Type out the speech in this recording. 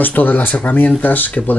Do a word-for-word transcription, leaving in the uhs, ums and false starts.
Todas las herramientas que podemos.